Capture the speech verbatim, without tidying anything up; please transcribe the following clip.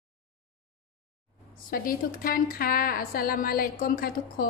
สวัสดีทุกท่านค่ะ อัสสลามุอะลัยกุมค่ะทุกค